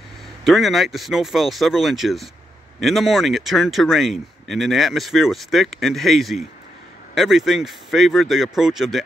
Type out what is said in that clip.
During the night, the snow fell several inches. In the morning, it turned to rain, and then the atmosphere was thick and hazy. Everything favored the approach of the